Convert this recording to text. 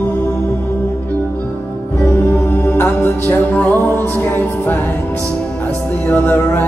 And the generals gave thanks as the other.